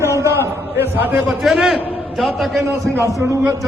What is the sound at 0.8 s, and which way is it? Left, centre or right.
Speech, right.